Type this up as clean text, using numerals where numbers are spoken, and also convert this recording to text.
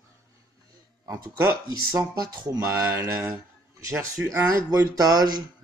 En tout cas, il sent pas trop mal. J'ai reçu un voltage.